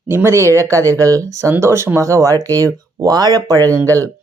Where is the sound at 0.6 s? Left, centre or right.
Right.